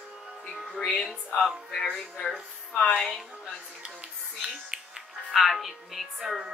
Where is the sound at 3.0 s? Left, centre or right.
Centre.